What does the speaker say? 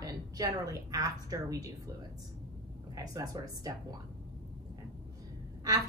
Generally after we do fluids. Okay, so that's sort of step one. Okay. After